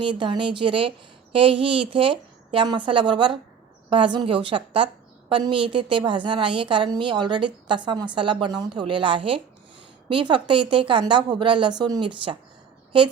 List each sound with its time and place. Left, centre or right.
0.0 s a woman's voice: right